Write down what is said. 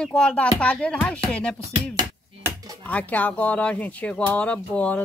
5 horas da tarde ele vai cheio, não é possível? Aqui agora a gente chegou a hora, bora.